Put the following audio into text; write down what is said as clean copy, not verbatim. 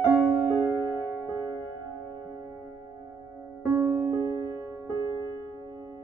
(no speech)